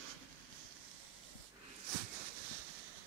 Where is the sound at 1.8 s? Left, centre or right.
Right.